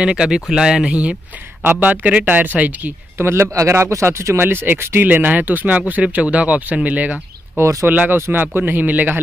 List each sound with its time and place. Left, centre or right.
0.0 s speech: centre
1.6 s speech: right
3.2 s speech: right
4.5 s speech: right
7.6 s speech: right
7.9 s speech: right